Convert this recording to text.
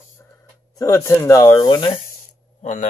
So a $10 winner on that.